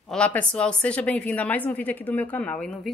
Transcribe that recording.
Olá pessoal, seja bem-vindo a mais um vídeo aqui do meu canal. E no vídeo